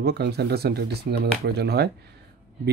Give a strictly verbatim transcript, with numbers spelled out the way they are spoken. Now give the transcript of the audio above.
কারণ centre centre distance আমাদের প্রয়োজন হয়।